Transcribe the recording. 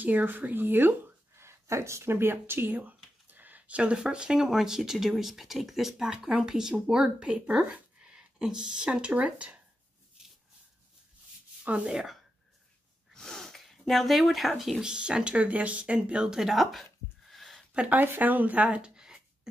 Here for you, that's going to be up to you. So the first thing I want you to do is take this background piece of word paper and center it on there. Now they would have you center this and build it up, but I found that